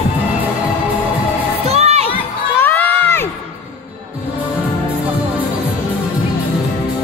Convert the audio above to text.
Стой! Стой!